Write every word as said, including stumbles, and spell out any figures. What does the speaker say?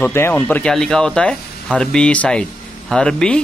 होते हैं उन पर क्या लिखा होता है? हर्बिसाइड, हर्बी।